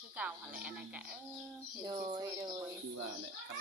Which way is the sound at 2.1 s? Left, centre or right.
Centre.